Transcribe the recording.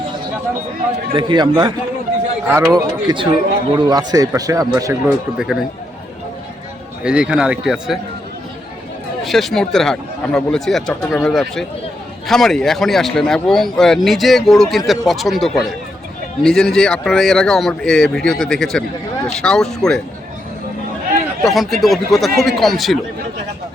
দেখি আমরা আরো কিছু গরু আছে এই পাশে, আমরা সেগুলো একটু দেখে নেই। এই যে এখানে আরেকটি আছে। শেষ মুহূর্তের হাট আমরা বলেছি, আর চট্টগ্রামের ব্যবসায়ী খামারি এখনই আসলেন এবং নিজে গরু কিনতে পছন্দ করে নিজে নিজে। আপনারা এর আগেও আমার ভিডিওতে দেখেছেন যে সাহস করে, তখন কিন্তু অভিজ্ঞতা খুবই কম ছিল।